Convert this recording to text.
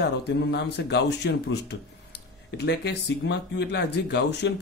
તેનું નામ છે ગાઉસિયન પૃષ્ઠ. એટલે કે સિગ્મા ક્યુ એટલે આ જે ગાઉસિયન.